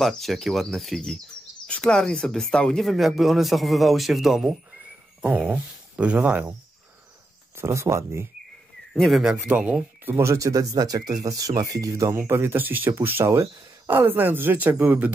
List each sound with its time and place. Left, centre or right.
0.0 s a man's voice: centre
2.8 s a man's voice: centre
5.2 s speech: right
7.5 s speech: right
8.9 s speech: centre
9.5 s speech: right
10.1 s speech: right
11.2 s speech: right
12.2 s speech: right
13.2 s speech: right
13.8 s speech: right